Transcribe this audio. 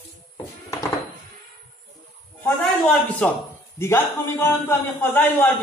সজাই লোৱাৰ পিছত, দ্বিঘাত সমীকৰণটো আমি সজাই লোৱাৰ।